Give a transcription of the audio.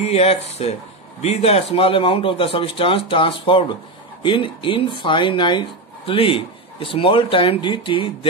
Dx be the small amount of the substance transferred in infinitely small time dt,